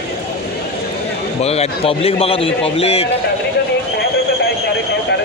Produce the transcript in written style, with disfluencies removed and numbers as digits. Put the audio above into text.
बघा काय पब्लिक, बघा तुम्ही पब्लिक.